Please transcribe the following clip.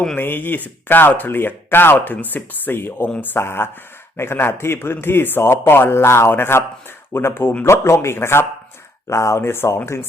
รุ่งนี้ 29 เฉลี่ย 9 ถึง 14 องศา ในขณะที่พื้นที่สปลาวนะครับ อุณหภูมิลดลงอีกนะครับ ลาวเนี่ย2ถึง